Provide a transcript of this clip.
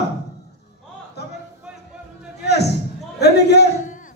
तपाईँहरूको कोही हुन्छ guess? Any guess?